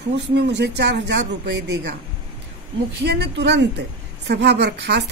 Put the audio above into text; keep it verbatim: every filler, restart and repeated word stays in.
घूस में मुझे चार हजार रुपये देगा। मुखिया ने तुरंत सभा बर्खास्त।